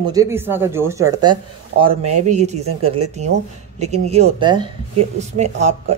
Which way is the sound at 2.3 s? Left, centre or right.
Right.